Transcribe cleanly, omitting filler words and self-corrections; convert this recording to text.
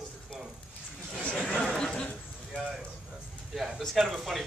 The clone. Yeah, that's kind of a funny.